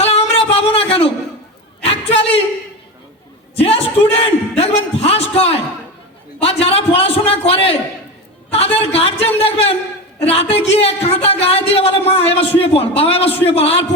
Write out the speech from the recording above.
তাহলে আমরা পাবো না কেন? অ্যাকচুয়ালি যে স্টুডেন্ট দেখবেন ফার্স্ট হয় বা যারা পড়াশোনা করে, তাদের গার্জেন দেখবেন রাতে গিয়ে কাঁথা গায়ে দিয়ে বলে, মা এবার শুয়ে পড়, বাবা এবার শুয়ে পড়, আর।